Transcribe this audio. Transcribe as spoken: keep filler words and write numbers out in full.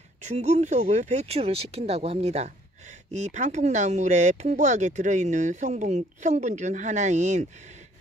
중금속을 배출을 시킨다고 합니다. 이 방풍나물에 풍부하게 들어있는 성분, 성분 중 하나인